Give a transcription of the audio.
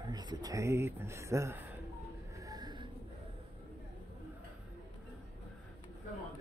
There's the tape and stuff.